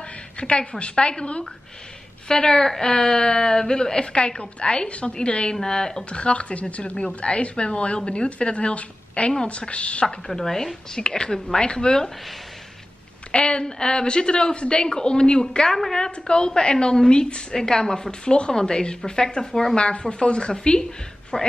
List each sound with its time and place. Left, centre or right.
0.4 s speech: left
2.2 s a woman's voice: left
5.6 s a woman's voice: centre
6.0 s speech: left
10.0 s speech: centre
11.0 s a woman's voice: left
13.3 s a woman's voice: left
15.7 s speech: centre
16.0 s a woman's voice: left
19.7 s speech: left